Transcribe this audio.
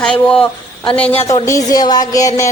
આવ્યો અને ત્યાં તો ડીજે વાગે ને.